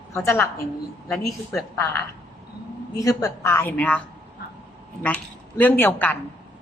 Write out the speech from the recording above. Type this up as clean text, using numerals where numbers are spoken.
เขาจะหลับอย่างนี้ และนี่คือเปลือกตา นี่คือเปลือกตาเห็นไหมคะ เห็นไหมเรื่องเดียวกัน